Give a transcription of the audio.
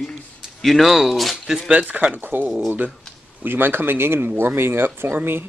You know, this bed's kind of cold. Would you mind coming in and warming up for me?